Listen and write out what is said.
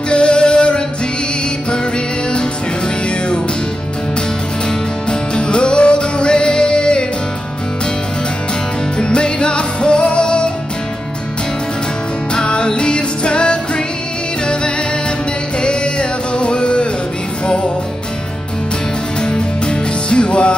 And deeper into you. And though the rain, it may not fall, our leaves turn greener than they ever were before. 'Cause you are.